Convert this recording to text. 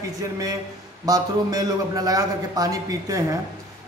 Kitchen में, bathroom में लोग अपना लगा करके पानी पीते हैं।